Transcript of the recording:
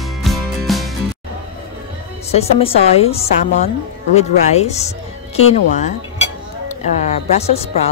Sesame soy, salmon with rice, quinoa, Brussels sprout.